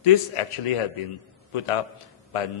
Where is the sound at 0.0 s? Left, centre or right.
Left.